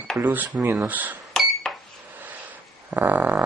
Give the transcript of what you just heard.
Плюс-минус.